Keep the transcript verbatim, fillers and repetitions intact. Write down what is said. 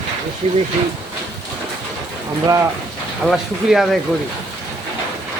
বেশি বেশি আমরা আল্লাহ শুক্রিয়া আদায় করি।